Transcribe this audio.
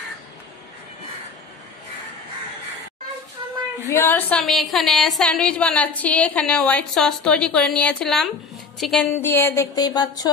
Viewers, আমি এখানে sandwich বানাচ্ছি। এখানে হোয়াইট সস তৈরি করে নিয়েছিলাম চিকেন দিয়ে, দেখতেই পাচ্ছ।